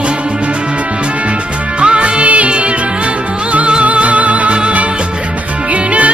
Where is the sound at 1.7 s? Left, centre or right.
Right.